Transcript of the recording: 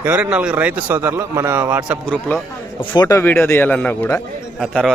ఎవరైనా నలుగురు రైతు సోదరులు మన వాట్సాప్ గ్రూప్లో ఫోటో వీడియో తీయాలన్నా కూడా ఆ తర్వాత.